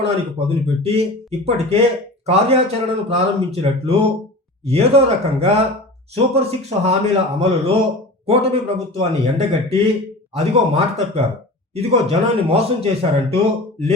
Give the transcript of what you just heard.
పదును పెట్టి ఇప్పటికే కార్యాచరణను ప్రారంభించినట్లు ఏదో రకంగా సూపర్ 6 హామీల అమలులో కూటమి ప్రభుత్వాన్ని ఎండగట్టి అదిగో మాట తప్పారు, ఇదిగో జనాన్ని మోసం చేశారంటూ.